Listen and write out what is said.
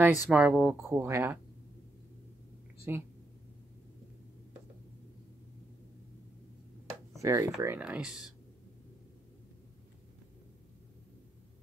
Nice marble, cool hat. See? Very, very nice.